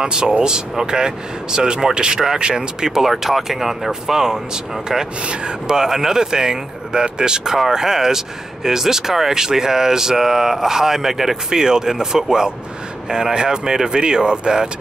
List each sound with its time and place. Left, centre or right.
0.0 s speech: right
2.9 s speech: centre
5.2 s speech: right
5.7 s speech: centre
11.5 s speech: right